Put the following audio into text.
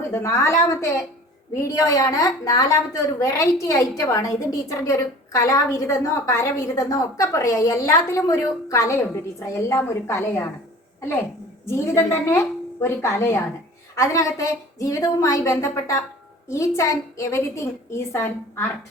ഇത് നാലാമത്തെ വീഡിയോയാണ്. നാലാമത്തെ ഒരു വെറൈറ്റി ഐറ്റമാണ്. ഇതും ടീച്ചറിന്റെ ഒരു കലാവിരുതെന്നോ കരവിരുതെന്നോ ഒക്കെ പറയാം. എല്ലാത്തിലും ഒരു കലയുണ്ട് ടീച്ചർ. എല്ലാം ഒരു കലയാണ് അല്ലേ? ജീവിതം തന്നെ ഒരു കലയാണ്. അതിനകത്തെ ജീവിതവുമായി ബന്ധപ്പെട്ട each and everything is an art.